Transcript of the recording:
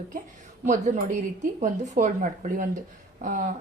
ಮೊದಲು ನೋಡಿ, ಈ ರೀತಿ ಒಂದು ಫೋಲ್ಡ್ ಮಾಡ್ಕೊಳ್ಳಿ. ಒಂದು.